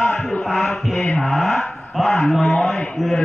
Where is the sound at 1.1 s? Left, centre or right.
Centre.